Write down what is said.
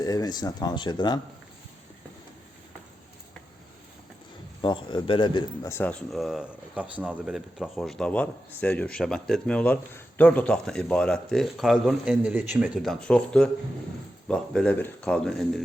Evin içinə tanış edirəm. Bax, belə bir, məsəl üçün, qapısının altında belə bir proxojda var. Sizə görə şəbənddə etmək olar. 4 otaqdan ibarətdir. Koridorun enliliyi 2 metrdən çoxdur. Bax, belə bir koridorun enliliyi.